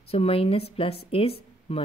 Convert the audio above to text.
So minus plus is minus.